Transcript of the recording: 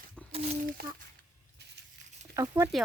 นี่ค่ะ เอาขวดเดียว